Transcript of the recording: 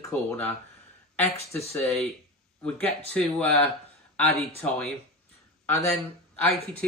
Corner, ecstasy. We get to added time, and then 82